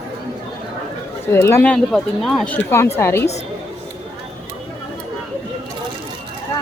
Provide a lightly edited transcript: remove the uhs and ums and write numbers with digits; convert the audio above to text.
இது எல்லாமே வந்து பார்த்திங்கன்னா ஷிஃபான் சாரீஸ்.